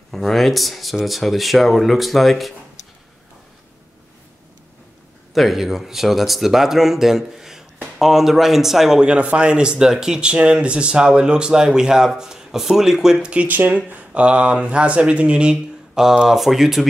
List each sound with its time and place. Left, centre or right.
0.1 s speech: centre
5.3 s speech: centre